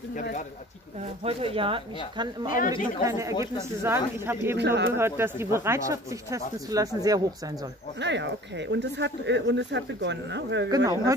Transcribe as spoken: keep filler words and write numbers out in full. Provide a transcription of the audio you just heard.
Heute ja, ich kann im Augenblick noch keine Ergebnisse sagen. Ich habe eben nur gehört, dass die Bereitschaft, sich testen zu lassen, sehr hoch sein soll. Naja, okay. Und es hat, und es hat begonnen, ne? Genau.